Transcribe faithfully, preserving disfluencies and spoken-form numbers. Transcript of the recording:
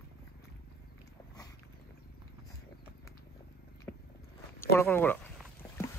こらこらこら。